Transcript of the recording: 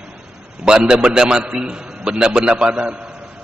Benda-benda mati, benda-benda padat.